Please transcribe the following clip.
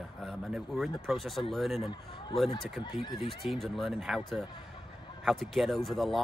And we're in the process of learning and learning to compete with these teams and learning how to get over the line.